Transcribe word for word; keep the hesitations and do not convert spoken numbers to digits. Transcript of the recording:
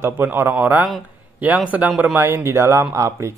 Ataupun orang-orang yang sedang bermain di dalam aplikasi.